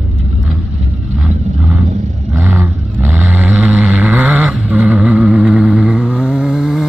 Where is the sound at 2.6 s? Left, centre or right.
Right.